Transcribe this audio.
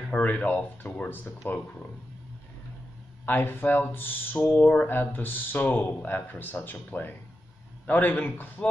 Hurried off towards the cloakroom. I felt sore at the soul after such a play. Not even